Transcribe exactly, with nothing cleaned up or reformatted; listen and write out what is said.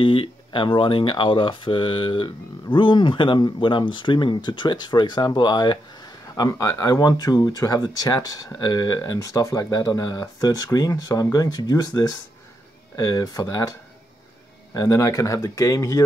Am running out of uh, room when I'm when I'm streaming to Twitch, for example. I I'm, I, I want to, to have the chat uh, and stuff like that on a third screen, so I'm going to use this uh, for that. And then I can have the game here.